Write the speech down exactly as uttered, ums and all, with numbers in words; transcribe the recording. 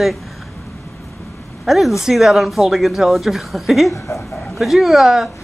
I didn't see that unfolding intelligibility. Could you, uh...